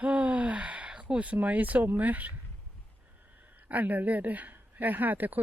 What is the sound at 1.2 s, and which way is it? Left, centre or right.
Speech, right.